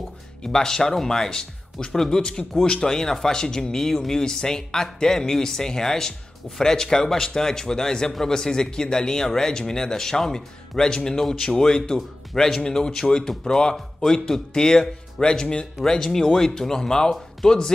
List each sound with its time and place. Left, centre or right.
0.4 s speech: centre
2.6 s speech: centre
17.1 s a sound: centre